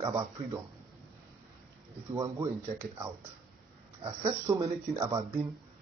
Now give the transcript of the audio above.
About freedom. If you want, go and check it out. I said so many things about being.